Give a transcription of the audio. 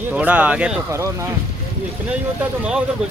थोड़ा आगे तो करो ना। इतना ही होता तो वहाँ उधर।